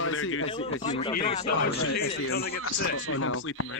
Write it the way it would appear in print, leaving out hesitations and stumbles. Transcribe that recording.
I see. Eating so much cheese until they get sick. Oh, no. Sleeping right.